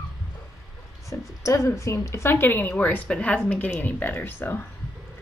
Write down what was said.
Since it doesn't seem, it's not getting any worse, but it hasn't been getting any better, so.